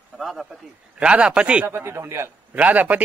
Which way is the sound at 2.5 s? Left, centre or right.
Right.